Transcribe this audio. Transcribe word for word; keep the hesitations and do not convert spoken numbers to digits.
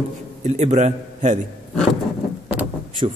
الإبرة هذه. شوف.